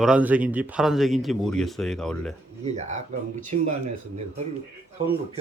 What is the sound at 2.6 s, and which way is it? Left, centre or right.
Speech, centre.